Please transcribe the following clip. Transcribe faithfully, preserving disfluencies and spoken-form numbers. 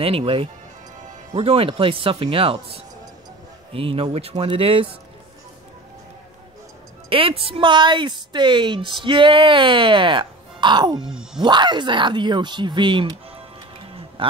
Anyway, we're going to play something else. And you know which one it is? It's my stage, yeah! Oh, why does I have the Yoshi theme?